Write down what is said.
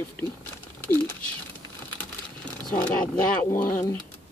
50 each. So I got that one.